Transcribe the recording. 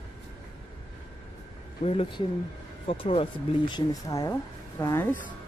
We're looking for Clorox bleach in this aisle, guys.